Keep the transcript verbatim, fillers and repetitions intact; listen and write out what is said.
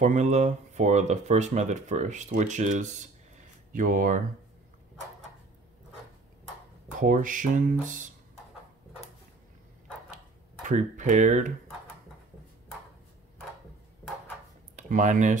Formula for the first method first, which is your portions prepared minus.